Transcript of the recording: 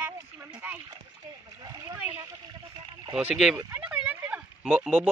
Si Mamitay. Oh, sige. Ano kayo lang ba? Mubo.